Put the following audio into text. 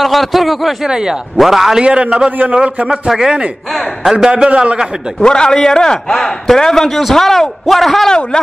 Qoorqoor Turki kula shirayaa. War Caliyare nabad iyo nolol kama tageene, albaabadaa laga xidhay. War Aliyare teleefonkii is halow, war halow.